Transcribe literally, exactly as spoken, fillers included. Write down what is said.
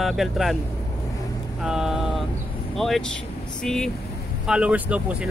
Beltran. Uh, O H C followers daw po sila.